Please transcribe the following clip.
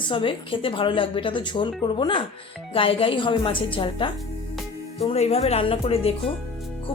হবে, খেতে ভালো লাগবে। এটা তো ঝোল করব না, গায়ে গায়েই হবে মাছের ঝালটা। তোমরা এইভাবে রান্না করে দেখো, খুব।